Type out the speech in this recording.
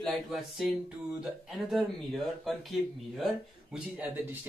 Light was sent to the another mirror, concave mirror, which is at the distance.